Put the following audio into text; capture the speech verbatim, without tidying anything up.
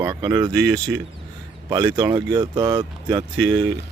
વાંકાનેર જઈએ છીએ. પાલીતાણા ગયા હતા, ત્યાંથી.